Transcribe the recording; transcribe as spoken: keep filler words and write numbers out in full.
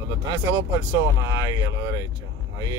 Donde están esas dos personas ahí a la derecha, ahí.